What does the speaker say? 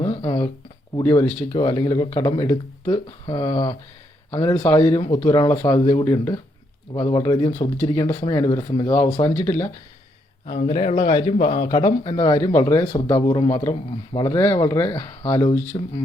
കൂടിയ പലിശയ്ക്കോ അല്ലെങ്കിലൊക്കെ കടം എടുത്ത് അങ്ങനെ ഒരു സാഹചര്യം ഒത്തുവരാനുള്ള സാധ്യത കൂടിയുണ്ട്. അപ്പോൾ അത് വളരെയധികം ശ്രദ്ധിച്ചിരിക്കേണ്ട സമയമാണ് ഇവരെ സംബന്ധിച്ച്. അത് അവസാനിച്ചിട്ടില്ല. അങ്ങനെയുള്ള കാര്യം, കടം എന്ന കാര്യം വളരെ ശ്രദ്ധാപൂർവം മാത്രം വളരെ വളരെ ആലോചിച്ച്.